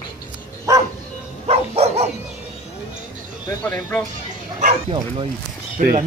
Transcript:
Entonces, por ejemplo, Sí.